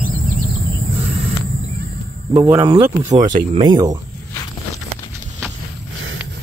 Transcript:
But what I'm looking for is a male.